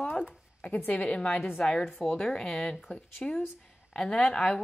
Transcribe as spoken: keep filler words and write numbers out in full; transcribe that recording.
I can save it in my desired folder and click choose, and then I will.